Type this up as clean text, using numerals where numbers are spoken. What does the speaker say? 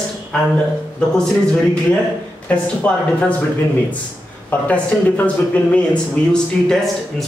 And the question is very clear. Test for difference between means. For testing difference between means, we use t-test. In